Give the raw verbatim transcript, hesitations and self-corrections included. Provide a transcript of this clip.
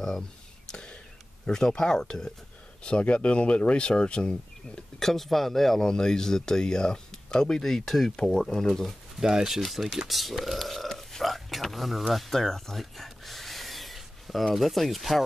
Um, there's no power to it. So I got doing a little bit of research, and it comes to find out on these that the uh, O B D two port under the dashes, I think it's uh, right kind of under right there, I think. Uh, that thing is power.